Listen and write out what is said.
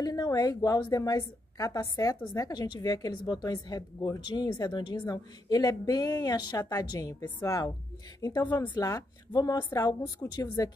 Ele não é igual aos demais catasetos, né? Que a gente vê aqueles botões gordinhos, redondinhos, não. Ele é bem achatadinho, pessoal. Então, vamos lá. Vou mostrar alguns cultivos aqui.